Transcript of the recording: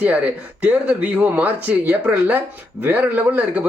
6. தேர்தல் வியூகம் மார்ச் ஏப்ரல்ல வேற லெவல்ல இருக்க.